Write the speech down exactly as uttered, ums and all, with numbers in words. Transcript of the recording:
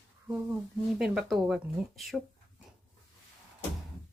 โอ้นี่เป็นประตูแบบนี้ชุบ